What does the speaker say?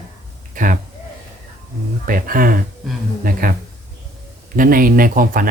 ครับ85 อืม นะครับ แล้วในความฝัน